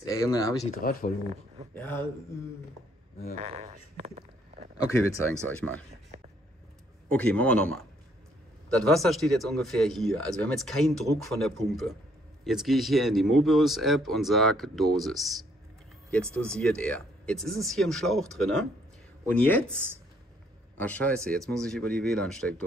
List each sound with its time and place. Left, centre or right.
0.0 s speech: centre
0.7 s speech: left
1.8 s speech: centre
3.3 s speech: right
4.7 s speech: centre
7.1 s speech: centre
20.7 s speech: centre